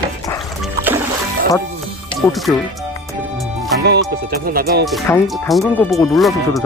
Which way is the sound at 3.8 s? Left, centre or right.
Right.